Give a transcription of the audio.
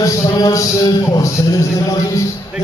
Wspanialszy w Polsce, jeden z najbardziej.